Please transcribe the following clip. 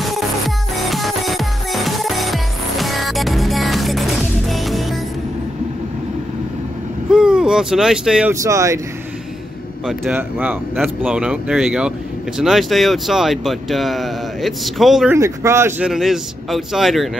Whew, well, it's a nice day outside, but wow, that's blown out. There you go. It's a nice day outside, but it's colder in the garage than it is outside right now.